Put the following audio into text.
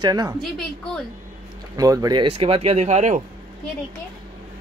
है ना? जी बिल्कुल, बहुत बढ़िया। इसके बाद क्या दिखा रहे हो? ये देखिए।